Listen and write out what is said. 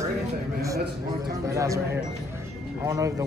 Anything, man. That's a long time. Badass right here. I don't know if the